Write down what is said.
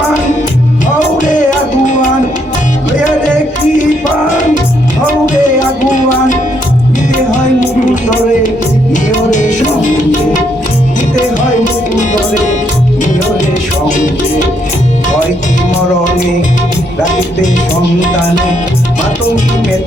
হৌরে আগুয়ান, হইয়া রে কি পান, হৌরে আগুয়ান, নিতে হয় মুকুন্দরে নিয়রে সঙ্গে, নিতে হয় মুকুন্দরে নিয়রে সঙ্গে। হয় কি মরণে রাখিতে সন্তানে মাতঙ্গি।